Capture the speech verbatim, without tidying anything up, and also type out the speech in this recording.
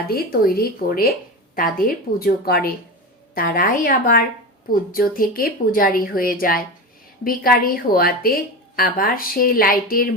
তৈরি করে তাদের পুজো করে। তারাই আবার পূজ্য থেকে পূজারি হয়ে যায়। বিকারি হওয়াতে আবার সেই লাইটের।